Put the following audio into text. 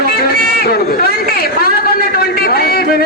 23 20 Palakonda 23.